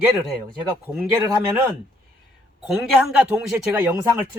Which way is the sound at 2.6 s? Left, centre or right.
Centre.